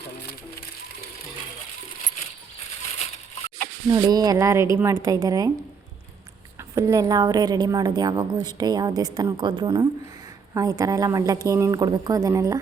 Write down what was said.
ನೋಡಿ, ಎಲ್ಲ ರೆಡಿ ಮಾಡ್ತಾಯಿದ್ದಾರೆ. ಫುಲ್ ಎಲ್ಲ ಅವರೇ ರೆಡಿ ಮಾಡೋದು. ಯಾವಾಗೂ ಅಷ್ಟೇ, ಯಾವ ದೇವಸ್ಥಾನಕ್ಕೆ ಹೋದ್ರೂ ಈ ಥರ ಎಲ್ಲ ಮಡ್ಲಕ್ಕಿ ಏನೇನು ಕೊಡಬೇಕು ಅದನ್ನೆಲ್ಲ.